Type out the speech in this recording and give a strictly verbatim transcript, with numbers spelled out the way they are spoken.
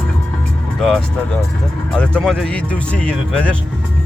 Доста, доста. Але тому їдь, всі їдуть, видиш?